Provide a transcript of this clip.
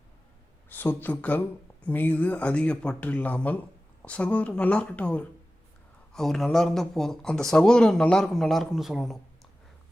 சொத்துக்கள் மீது அதிக பற்று இல்லாமல் சகோதரர் நல்லா இருக்கட்டும், அவர் நல்லா இருந்தால் போதும். அந்த சகோதரர் நல்லா இருக்கும் நல்லா இருக்கும்னு சொல்லணும்.